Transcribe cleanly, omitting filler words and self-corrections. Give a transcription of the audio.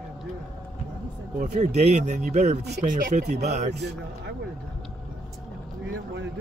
Well, if you're dating, then you better spend your $50. I would have done it. You didn't want to do.